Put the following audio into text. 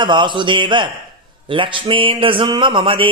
Vasudeva Lakshmi Narasimha மம.